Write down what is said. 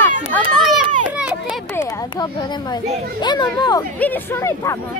A moj je pre tebe. A dobro, nema veze. Eno mog, vidiš onaj tamo.